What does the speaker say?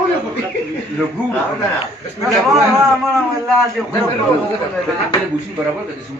برابر.